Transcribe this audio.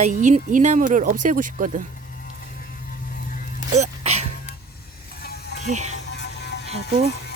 이 나무를 없애고 싶거든. 이렇게 하고.